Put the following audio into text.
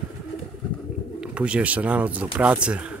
Później jeszcze na noc do pracy.